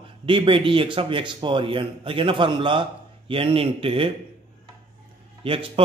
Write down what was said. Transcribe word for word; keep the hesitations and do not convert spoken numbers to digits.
D by dx of x power n. அதுக்கு என்ன formula? N into x.